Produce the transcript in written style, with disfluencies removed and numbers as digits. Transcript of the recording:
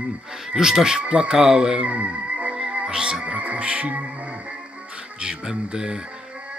Już dość płakałem, aż zabrakło sił. Dziś będę.